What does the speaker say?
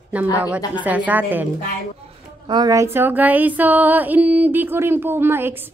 Ng bawat isa sa atin. Alright, so guys, so hindi ko rin po ma-explain.